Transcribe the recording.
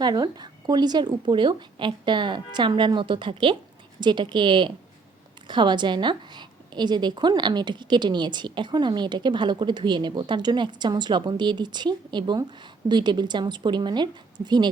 কারণ কলিজার উপরেও একটা চামড়ার মতো থাকে যেটাকে খাওয়া যায় না। এই যে দেখুন, আমি এটাকে কেটে নিয়েছি। এখন আমি এটাকে ভালো করে ধুয়ে নেব। তার জন্য 1 চামচ লবণ দিয়ে দিচ্ছি এবং 2 টেবিল চামচ পরিমাণের ভিনেগার।